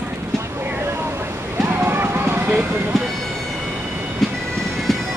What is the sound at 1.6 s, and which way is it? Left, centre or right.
Music, right.